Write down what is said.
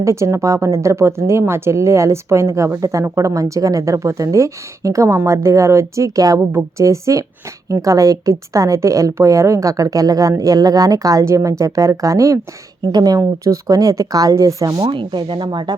అంటే చిన్న పాప నిద్రపోతుంది, మా చెల్లి అలసిపోయింది కాబట్టి తను కూడా మంచిగా నిద్రపోతుంది. ఇంకా మా మరిది గారు వచ్చి క్యాబ్ బుక్ చేసి ఇంకా అలా ఎక్కించి తనైతే వెళ్ళిపోయారు. ఇంకా అక్కడికి వెళ్ళగానే కాల్ చేయమని చెప్పారు, కానీ ఇంకా మేము చూసుకొని అయితే కాల్ చేసాము. ఇంకా ఇదన్నమాట.